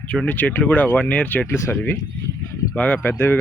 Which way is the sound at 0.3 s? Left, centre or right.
Left.